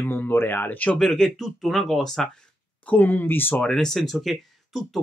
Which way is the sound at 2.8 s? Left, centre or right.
Left.